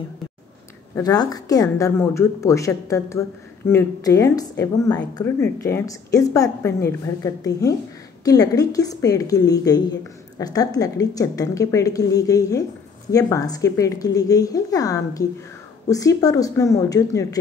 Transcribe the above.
राख के अंदर मौजूद पोषक तत्व, न्यूट्रिएंट्स एवं माइक्रोन्यूट्रिएंट्स इस बात पर निर्भर करते हैं कि लकड़ी किस पेड़ की ली गई है, अर्थात लकड़ी चंदन के पेड़ की ली गई है या बांस के पेड़ की ली गई है या आम की, उसी पर उसमें मौजूद न्यूट्रिएंट्स।